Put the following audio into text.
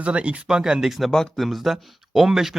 Zaten Xbank endeksine baktığımızda 15.000.